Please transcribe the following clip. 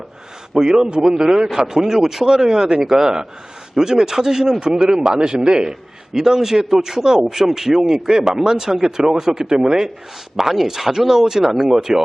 뭐 이런 부분들을 다 돈 주고 추가를 해야 되니까 요즘에 찾으시는 분들은 많으신데 이 당시에 또 추가 옵션 비용이 꽤 만만치 않게 들어갔었기 때문에 많이 자주 나오진 않는 것 같아요.